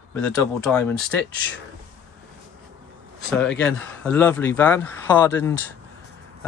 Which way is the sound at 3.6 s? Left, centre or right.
Centre.